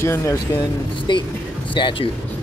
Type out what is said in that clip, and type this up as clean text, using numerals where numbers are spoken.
June, there's been state statute.